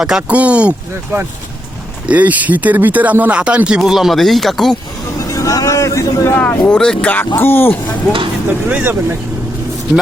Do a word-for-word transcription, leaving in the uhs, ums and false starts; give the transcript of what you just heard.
কাকু, এই শীতের ভিতরে আপনার আতান কি বুঝলাম না, দেখি কাকু। ওরে কাকু। যাবেন নাকি?